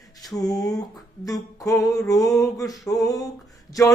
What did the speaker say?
সুখ দুঃখ রোগ শোক।